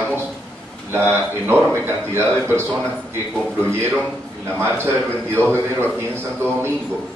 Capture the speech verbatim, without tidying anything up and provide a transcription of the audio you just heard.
La enorme cantidad de personas que confluyeron en la marcha del veintidós de enero aquí en Santo Domingo.